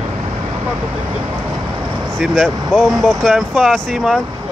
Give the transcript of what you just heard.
See him that bumbo climb fast, see, man.